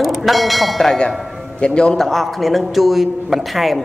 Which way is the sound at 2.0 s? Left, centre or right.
Centre.